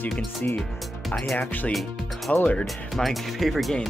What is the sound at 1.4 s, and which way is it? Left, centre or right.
Speech, left.